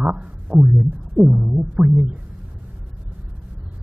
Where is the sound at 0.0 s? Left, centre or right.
Right.